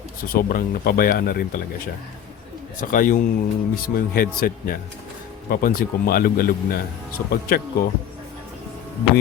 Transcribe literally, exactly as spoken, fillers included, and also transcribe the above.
So sobrang napabayaan na rin talaga siya. Saka yung mismo yung headset niya, papansin ko maalog-alog na. So pag check ko,